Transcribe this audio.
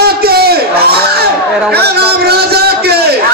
के, राम राजा के।